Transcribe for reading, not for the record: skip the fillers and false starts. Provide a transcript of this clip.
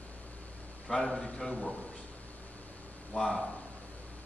Try it with your coworkers. Wow.